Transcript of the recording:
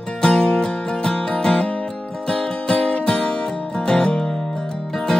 (no speech)